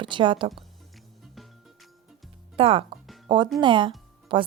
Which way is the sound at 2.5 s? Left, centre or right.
Right.